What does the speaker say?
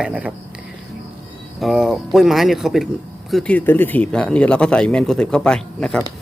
นะครับ กล้วยไม้เนี่ยเขาเป็นพืชที่ sensitive นะนี่เราก็ใส่แมนโคเซปเข้าไปนะครับ